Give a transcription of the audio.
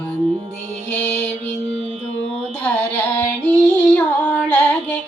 ಬಂದಿಹೆ ವಿಂದು ಧರಣಿಯೊಳಗೆ.